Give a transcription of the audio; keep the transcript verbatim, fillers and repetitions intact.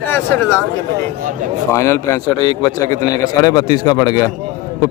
पैंसठ हजार के मिलेंगे। फाइनल पैंसठ। एक बच्चा कितने का? साढ़े बत्तीस का पड़ गया।